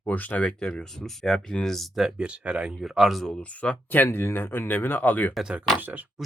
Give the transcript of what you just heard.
Boşuna beklemiyorsunuz. Veya pilinizde herhangi bir arıza olursa kendiliğinden önlemini alıyor. Evet arkadaşlar. Bu